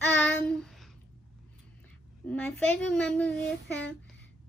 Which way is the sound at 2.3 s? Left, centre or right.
Centre.